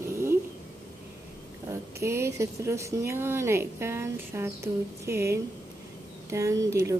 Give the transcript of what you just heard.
Okey, seterusnya naikkan satu chain dan di